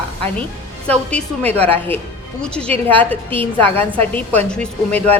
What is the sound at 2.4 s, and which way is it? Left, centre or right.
Speech, centre.